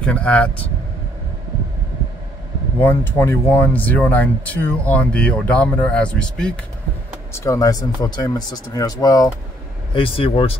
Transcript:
Looking at 121,092 on the odometer as we speak. It's got a nice infotainment system here as well. AC works.